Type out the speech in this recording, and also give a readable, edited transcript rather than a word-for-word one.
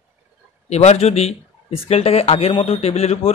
এবার যদি স্কেলটাকে আগের মতো টেবিলের উপর